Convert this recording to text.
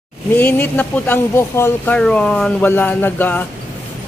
Niinit na pud ang Bohol karon, wala naga.